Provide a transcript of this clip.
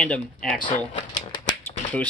Tandem axle booster.